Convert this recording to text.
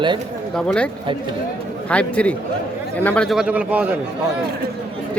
88 53 53। এই নাম্বারে যোগাযোগ করলে পাওয়া যাবে।